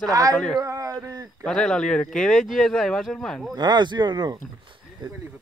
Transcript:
Pásela, Oliver. Pásela, Oliver. Qué belleza de vaso, hermano. Ah, ¿sí o no?